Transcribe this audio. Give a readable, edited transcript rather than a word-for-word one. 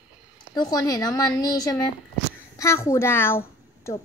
ทุกคนเห็นน้ำมันนี่ใช่ไหม ถ้า cooldown จบ